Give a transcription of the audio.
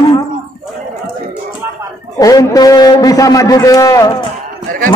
Untuk bisa maju ke.